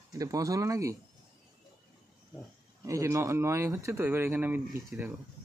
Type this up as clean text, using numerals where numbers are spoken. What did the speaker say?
এটা পজ হলো নাকি? এই যে 9 হচ্ছে তো, এবার এখানে আমি দিচ্ছি, দেখো।